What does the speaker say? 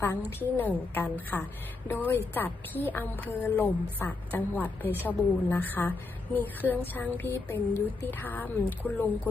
ครั้งที่1กันค่ะ โดยจัดที่อำเภอหล่มสักจังหวัดเพชรบูรณ์นะคะ มีเครื่องชั่งที่เป็นยุติธรรม คุณลุงคุณ